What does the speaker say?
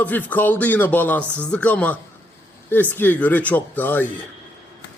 Hafif kaldı yine balanssızlık ama eskiye göre çok daha iyi.